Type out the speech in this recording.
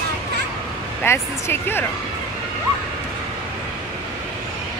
Ben sizi çekiyorum.